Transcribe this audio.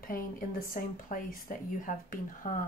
Pain in the same place that you have been harmed.